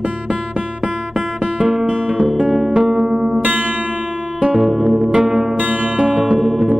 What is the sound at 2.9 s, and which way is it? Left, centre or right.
Music, centre.